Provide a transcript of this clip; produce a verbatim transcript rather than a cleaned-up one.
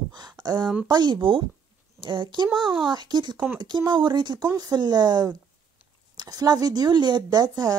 نطيبو كيما حكيت لكم، كيما وريت لكم في في la vidéo اللي عداتها.